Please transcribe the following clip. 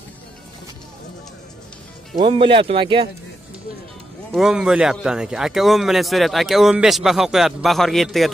10 bo'lyaptimi aka? 10 bo'lyapti aka. Aka 10 million so'rayapti. Aka 15 baho qo'yapti. Bahorga 7 ga.